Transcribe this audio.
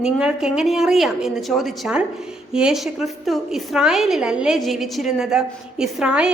നിങ്ങൾക്കെങ്ങനെ അറിയാം എന്ന് ചോദിച്ചാൽ, യേശു ക്രിസ്തു ഇസ്രായേലിലല്ലേ ജീവിച്ചിരുന്നത്? ഇസ്രായേൽ.